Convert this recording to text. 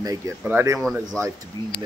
Make it, but I didn't want his life to be